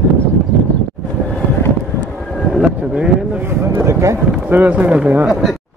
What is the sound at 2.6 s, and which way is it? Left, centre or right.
Vehicle, centre.